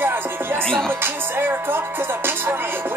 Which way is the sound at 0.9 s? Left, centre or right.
Right.